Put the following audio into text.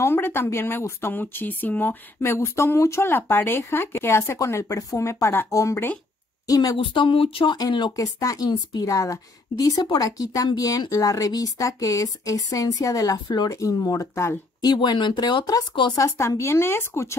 Hombre también me gustó muchísimo. Me gustó mucho la pareja que hace con el perfume para hombre. Y me gustó mucho en lo que está inspirada. Dice por aquí también la revista que es Esencia de la Flor Inmortal. Y bueno, entre otras cosas, también he escuchado